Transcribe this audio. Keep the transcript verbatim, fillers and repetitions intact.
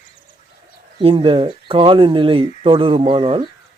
இந்த காலநிலை தொடருமானால்.